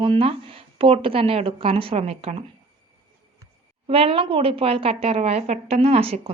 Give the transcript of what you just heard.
Pot തന്നെ എടുക്കാനും ശ്രമിക്കണം. വെള്ളം കൂടിപ്പോയാൽ കറ്റാർവാഴ പെട്ടെന്ന് നശിക്കും.